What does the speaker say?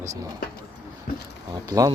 Знаю. А план.